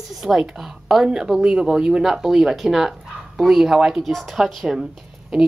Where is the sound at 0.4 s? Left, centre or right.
Centre.